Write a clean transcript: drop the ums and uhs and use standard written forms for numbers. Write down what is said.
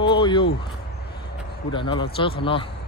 Ô yo, cú đã nó là chơi khả nó.